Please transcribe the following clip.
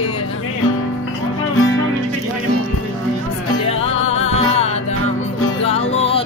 Взглядом голодным.